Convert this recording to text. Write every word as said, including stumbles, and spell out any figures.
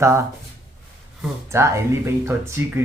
자, 엘리베이터 찍을.